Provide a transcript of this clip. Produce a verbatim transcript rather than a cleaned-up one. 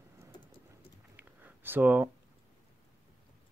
So.